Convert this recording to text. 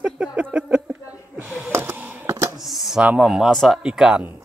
Sama masak ikan.